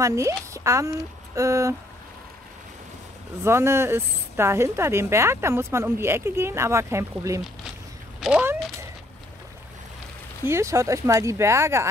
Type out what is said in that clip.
Nicht am Sonne ist da hinter dem Berg, da muss man um die Ecke gehen, aber kein Problem. Und hier schaut euch mal die Berge an.